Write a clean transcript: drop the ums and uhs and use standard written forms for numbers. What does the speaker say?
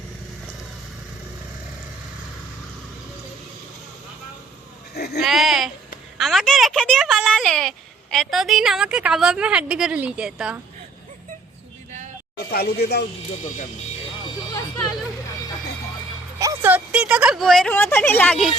হ্যাঁ, আমাকে রেখে দিয়ে পালালে। এতদিন আমাকে কাবাব মে হাড্ডি করে নিয়ে যেত। আলু দিয়ে দাও, দরকার নেই। সত্যি তোকে বইয়ের মতনই লাগিস।